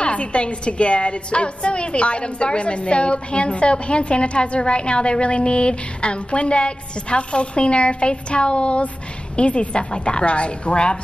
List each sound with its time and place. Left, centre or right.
0.0 s a woman's voice: left